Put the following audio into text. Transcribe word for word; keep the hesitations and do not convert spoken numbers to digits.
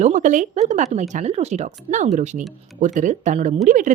Hello மக்களே, welcome back to my channel Roshini Talks. நான் உங்க ரோஷினி. ஒருத்தர் தன்னோட முடி வெட்டுற.